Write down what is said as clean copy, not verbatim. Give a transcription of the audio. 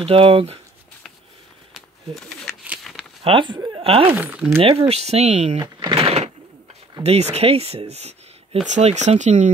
Dog. I've never seen these cases. It's like something.